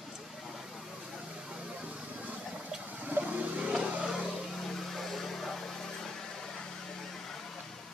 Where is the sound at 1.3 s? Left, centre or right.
Right.